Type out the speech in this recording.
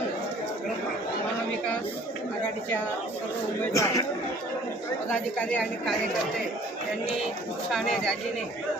महाविकास आघाडीच्या सर्व उमेदवार, पदाधिकारी आणि कार्यकर्ते यांनी उत्साहाने, रॅलीने.